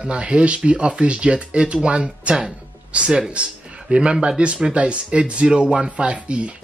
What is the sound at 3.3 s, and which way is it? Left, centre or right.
Speech, right.